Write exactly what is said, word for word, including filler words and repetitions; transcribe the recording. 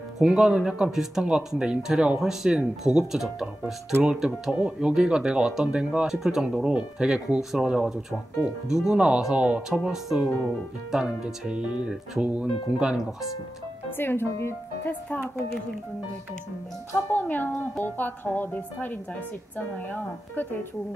공간은 약간 비슷한 것 같은데 인테리어가 훨씬 고급져졌더라고요. 그래서 들어올 때부터 어? 여기가 내가 왔던 데인가 싶을 정도로 되게 고급스러워져가지고 좋았고, 누구나 와서 쳐볼 수 있다는 게 제일 좋은 공간인 것 같습니다. 지금 저기 테스트하고 계신 분들 계신데 쳐보면 뭐가 더 내 스타일인지 알 수 있잖아요. 그게 되게 좋은.